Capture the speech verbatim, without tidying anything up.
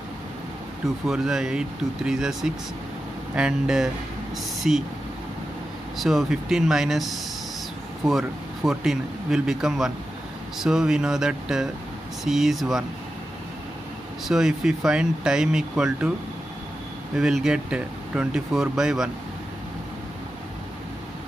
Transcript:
two four is eight, two three is six, and uh, C. So fifteen minus four, fourteen will become one. So we know that uh, C is one. So if we find time equal to, we will get twenty-four by one.